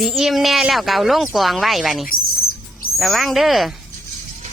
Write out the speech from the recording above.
สิอิ่มแน่แล้วก็เอาลงกองไว้บัดนี้ ระวังเด้อ